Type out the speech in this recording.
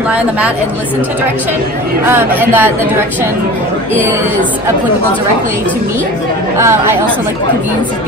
Lie on the mat and listen to direction, and that the direction is applicable directly to me. I also like the convenience of